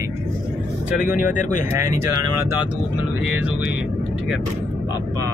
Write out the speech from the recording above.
चल क्यों नहीं बात यार, कोई है नहीं चलाने वाला, दादू मतलब एज हो गई, ठीक है, पापा।